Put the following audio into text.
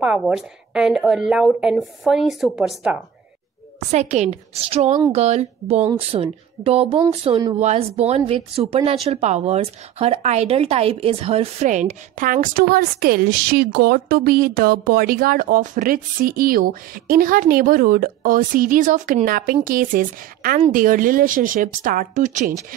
powers and a loud and funny superstar. Second, strong girl Bongsoon. Do Bongsoon was born with supernatural powers. Her idol type is her friend. Thanks to her skill, she got to be the bodyguard of rich CEO. In her neighborhood, a series of kidnapping cases and their relationship start to change.